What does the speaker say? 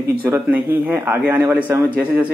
की जरूरत नहीं है। आगे आने वाले समय में जैसे जैसे